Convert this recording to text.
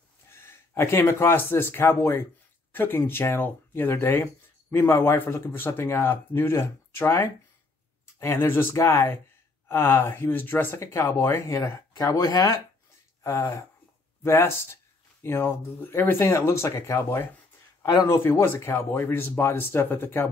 I came across this cowboy cooking channel the other day. Me and my wife were looking for something new to try. And there's this guy. He was dressed like a cowboy. He had a cowboy hat, vest, you know, everything that looks like a cowboy. I don't know if he was a cowboy. If he just bought his stuff at the cowboy.